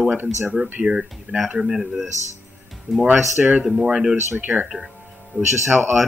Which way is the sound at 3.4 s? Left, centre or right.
Centre.